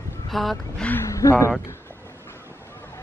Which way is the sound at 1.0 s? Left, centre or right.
Left.